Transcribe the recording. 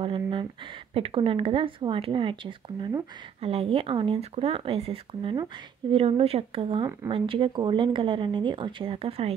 పెట్టుకున్నాను కదా, సో వాటిలో యాడ్ చేసుకున్నాను. అలాగే ఆనియన్స్ కూడా వేసేసుకున్నాను. ఇవి రెండు చక్కగా మంచిగా గోల్డెన్ కలర్ అనేది వచ్చేదాకా ఫ్రై.